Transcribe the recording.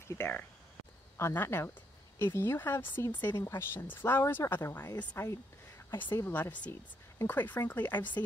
You there. On that note, if you have seed saving questions, flowers or otherwise, I save a lot of seeds. And quite frankly, I've saved